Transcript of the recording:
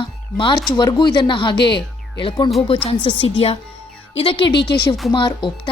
ಮಾರ್ಚ್ವರೆಗೂ ಇದನ್ನು ಹಾಗೆ ಎಳ್ಕೊಂಡು ಹೋಗೋ ಚಾನ್ಸಸ್ ಇದೆಯಾ? ಇದಕ್ಕೆ DK Shivakumar ಒಪ್ತಾರಾ?